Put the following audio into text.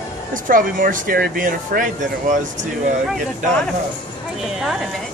It's probably more scary being afraid than it was to get it done, huh? Probably the thought of it.